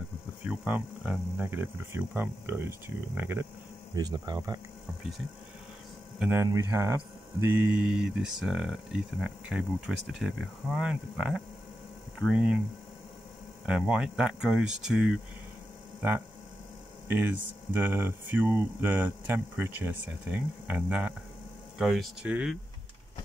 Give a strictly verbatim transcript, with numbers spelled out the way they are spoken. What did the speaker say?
Of the fuel pump, and negative of the fuel pump goes to negative. I'm using the power pack from P C. And then we have the this uh, Ethernet cable twisted here behind the black, the green and white. That goes to, that is the fuel, the temperature setting, and that goes to